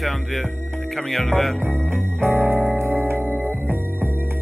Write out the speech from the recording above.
Sound there coming out of that.